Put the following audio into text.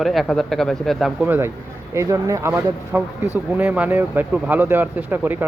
1000 টাকা মেশিনের দাম কমে যায়। এই জন্যে আমাদের সব কিছু গুণে মানে একটু ভালো দেওয়ার চেষ্টা করি। কারণ।